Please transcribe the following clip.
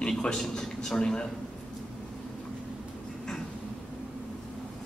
Any questions concerning that?